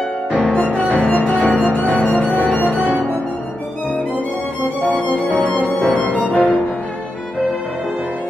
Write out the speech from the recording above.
(no speech)